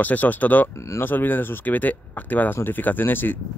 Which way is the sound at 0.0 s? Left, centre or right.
Left.